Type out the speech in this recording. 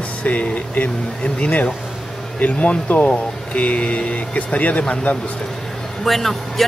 En dinero el monto que estaría demandando usted? Bueno, yo